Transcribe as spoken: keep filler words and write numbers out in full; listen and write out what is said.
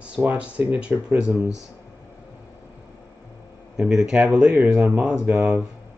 Swatch Signature Prisms. Gonna be the Cavaliers on Mozgov.